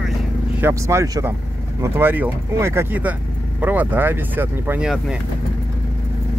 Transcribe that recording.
Сейчас посмотрю, что там натворил. Ой, какие-то провода висят непонятные.